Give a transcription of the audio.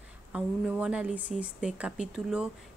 A un nuevo análisis de capítulo.